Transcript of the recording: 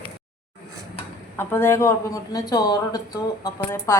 അപ്പോൾ അതേ ഗോപിൻകുട്ടിന് ചോറെടുത്തു. അപ്പോൾ അതേ.